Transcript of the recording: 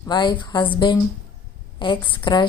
Wife, husband, ex, crush.